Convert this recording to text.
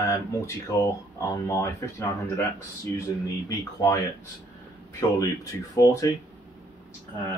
Multi-core on my 5900X using the Be Quiet Pureloop 240.